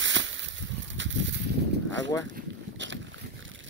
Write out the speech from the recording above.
Agua.